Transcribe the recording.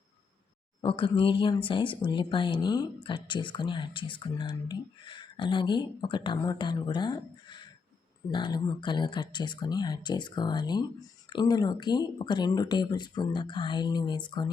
ఒక medium size ఉల్లిపాయని cut చేసుకొని యాడ్ చేసుకున్నాను అండి. అలాగే ఒక టమోటాను కూడా 4 ముక్కలుగా కట్ చేసుకొని యాడ్ చేసుకోవాలి. ఇందులోకి ఒక 2 టేబుల్ స్పూన్ దాకా ఆయిల్ని వేసుకొని.